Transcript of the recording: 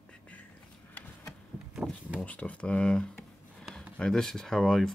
Some more stuff there. Now this is how I've